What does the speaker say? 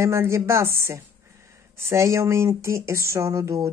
Maglie basse, 6 aumenti e sono 12.